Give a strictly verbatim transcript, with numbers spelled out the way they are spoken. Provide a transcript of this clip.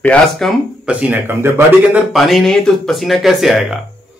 प्यास कम, पसीना कम। जब बॉडी के अंदर पानी नहीं है तो पसीना कैसे आएगा?